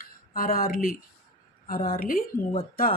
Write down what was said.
ಆರಾರ್ಲಿ ಆರಾರ್ಲಿ 36.